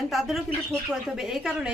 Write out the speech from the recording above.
তাদেরও কিন্তু ঠোঁট পরাতে হবে। এই কারণে।